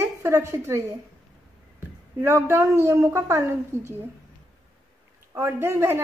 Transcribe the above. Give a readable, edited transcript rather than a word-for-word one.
सुरक्षित रहिए, लॉकडाउन नियमों का पालन कीजिए और दिल बहला।